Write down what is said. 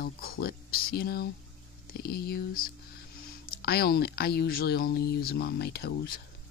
clips, you know, that you use. I usually only use them on my toes.